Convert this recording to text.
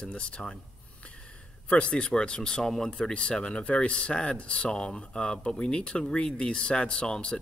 In this time. First, these words from Psalm 137, a very sad psalm, but we need to read these sad psalms at